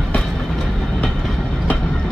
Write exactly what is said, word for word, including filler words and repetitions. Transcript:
(no speech)